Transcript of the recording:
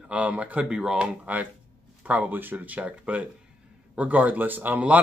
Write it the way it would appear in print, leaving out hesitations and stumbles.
I could be wrong. I probably should have checked, but regardless, a lot